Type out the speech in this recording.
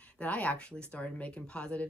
that I actually started making positive